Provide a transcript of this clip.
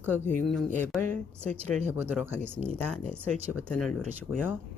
교육용 앱을 설치를 해 보도록 하겠습니다. 네, 설치 버튼을 누르시고요.